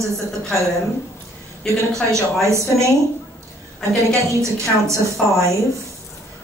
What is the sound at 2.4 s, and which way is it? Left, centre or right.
Speech, right.